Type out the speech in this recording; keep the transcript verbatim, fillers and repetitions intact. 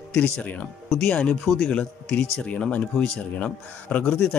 തിരിച്ചറിയണം. പുതിയ അനുഭൂതികൾ തിരിച്ചറിയണം, അനുഭവിച്ചറിയണം. പ്രകൃതി.